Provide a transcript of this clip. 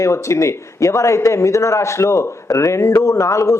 వచ్చింది. ఎవరైతే మిథున రాశిలో 2, 4